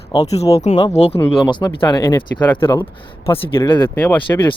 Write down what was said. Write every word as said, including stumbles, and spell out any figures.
altı yüz Walken'la Walken uygulamasında bir tane N F T karakter alıp pasif gelir elde etmeye başlayabilirsiniz.